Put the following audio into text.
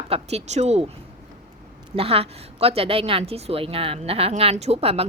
กับทิชชู่ นะคะ ก็จะได้งานที่สวยงามนะคะ งานชุบอะบาง